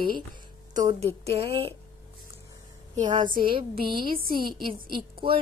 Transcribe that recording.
तो देखते हैं यहाँ से BC is equal.